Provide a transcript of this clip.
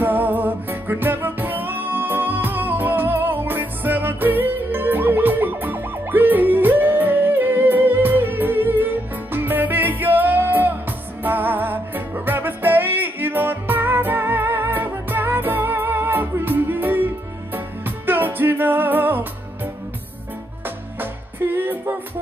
Could never grow old, it's evergreen, green. Maybe your smile forever stay on my memory. Don't you know? People.